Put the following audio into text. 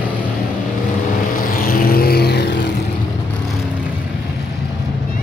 (no speech)